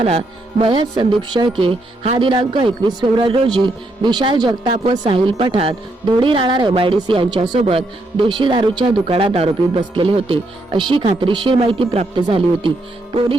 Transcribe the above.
मयत संदीप शेळके हा दिनांक 21 फेब्रुवारी रोजी विशाल जगताप व साहिल पठाण, दोन्ही राहणार MIDC यांच्यासोबत देशी दारूच्या दुकानात दारू पीत बसलेले होते, अशी खात्रीशीर माहिती प्राप्त झाली होती. पोलीस.